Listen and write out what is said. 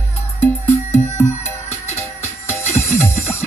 (no speech)